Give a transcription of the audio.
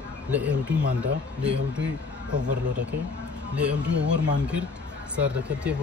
لە L2 ماندا، لە L2 overload ەکەی، لە L2 وەرمان گرت، ساردەکە دێ.